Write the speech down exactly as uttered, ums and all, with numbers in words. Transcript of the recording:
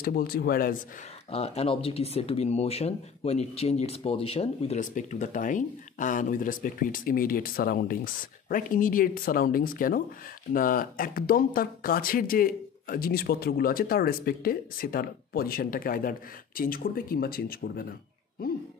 বলছি, whereas an object is said to be in motion when it change its position with respect to the time and with respect to its immediate surroundings, right? Immediate surroundings কেন না একদম তার কাছের যে জিনিসপত্রগুলো আছে, তার রেসপেক্টে সে তার পজিশনটাকে আইদার চেঞ্জ করবে কিংবা চেঞ্জ করবে না। হুম।